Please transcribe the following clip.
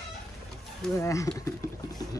Wah.